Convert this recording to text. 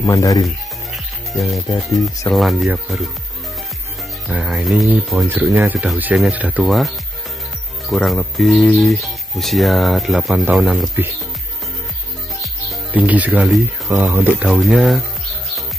Mandarin yang ada di Selandia Baru. Nah, ini pohon jeruknya sudah usianya sudah tua, kurang lebih usia 8 tahunan lebih. Tinggi sekali. Untuk daunnya.